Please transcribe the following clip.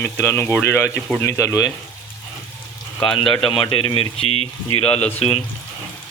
मित्रांनो, गोडी डाळची फोडणी चालू आहे. कांदा, टमाटर, मिरची, जिरा, लसूण.